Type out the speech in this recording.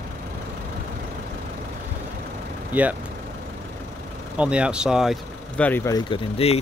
Yep, on the outside, very, very good indeed.